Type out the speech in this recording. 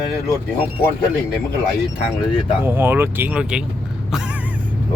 รถนี่เฮาผ่อนคันเร่งได้มันก็ไหลทางเลยเด้ตา โอ้โห รถเก๋ง รถเก๋ง